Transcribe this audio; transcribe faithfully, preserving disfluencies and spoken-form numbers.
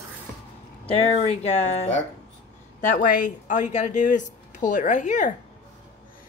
There we go. Backwards. That way, all you gotta do is pull it right here.